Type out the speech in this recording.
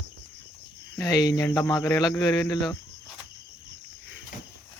ഏയ് ഞണ്ടമാക്കറികളൊക്കെ കയറി വരുന്നല്ലോ.